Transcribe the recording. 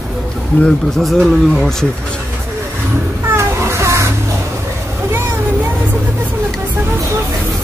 Me prestaste de los mejorcitos. Ay, hija. Oye, venía a decirte que si me prestabas dos.